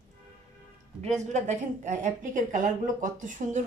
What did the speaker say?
ড্রেসগুলো দেখেন, অ্যাপ্লিকের কালারগুলো কত সুন্দর।